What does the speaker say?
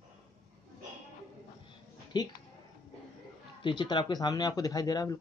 ठीक, तो ये चित्र आपके सामने आपको दिखाई दे रहा है।